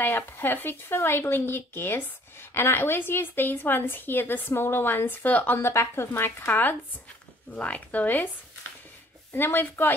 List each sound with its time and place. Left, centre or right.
0.0 s speech: left
5.6 s speech: left
9.3 s speech: left